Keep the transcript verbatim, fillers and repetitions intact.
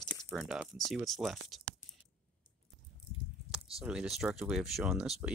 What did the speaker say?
Burned off and see what's left. Slightly destructive way of showing this, but